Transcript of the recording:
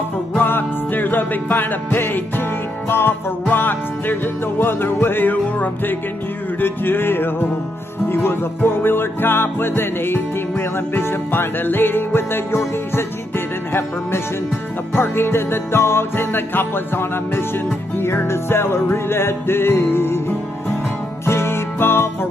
Of rocks, there's a big fine to pay. Keep off of rocks, there's just no other way, or I'm taking you to jail. He was a four-wheeler cop with an 18-wheel ambition. Find a lady with a Yorkie, said she didn't have permission. The park hated the dogs and the cop was on a mission. He earned a salary that day. Keep off of